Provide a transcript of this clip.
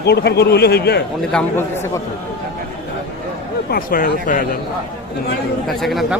গরু খান গরু হলে হইবে। উনি দাম বলতেছে কত? 5-6 হাজার, 6,000। বেচা কেনার দাম?